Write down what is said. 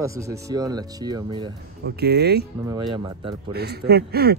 La sucesión, la chío, mira. Ok. No me vaya a matar por esto.